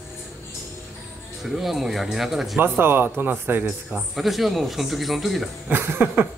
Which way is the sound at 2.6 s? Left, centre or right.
Right.